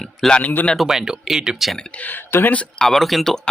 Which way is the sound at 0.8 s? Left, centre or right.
Centre.